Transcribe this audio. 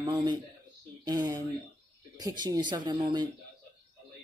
Moment and picturing yourself in that moment.